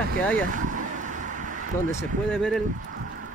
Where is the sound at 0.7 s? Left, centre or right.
Right.